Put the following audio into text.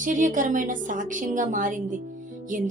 ఆశ్చర్యకరమైన సాక్ష్యంగా మారింది.